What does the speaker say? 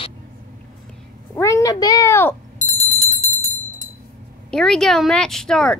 Ring the bell. Here we go, match start.